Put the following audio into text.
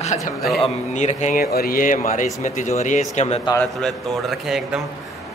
तो हम नहीं रखेंगे। और ये हमारे इसमें तिजोरी है, इसके हमने ताले तुले तोड़ रखे हैं एकदम।